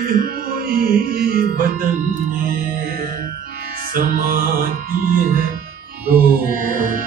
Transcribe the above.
हुई बदन में समाती है। दो।